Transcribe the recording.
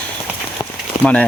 মানে।